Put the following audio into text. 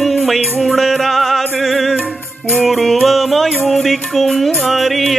உண்மை உணராது உருவமாய் உதிக்கும் அரிய.